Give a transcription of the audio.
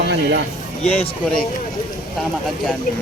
Nila. Yes, correct. Tama ka dyan.